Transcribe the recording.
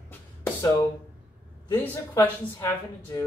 So these are questions having to do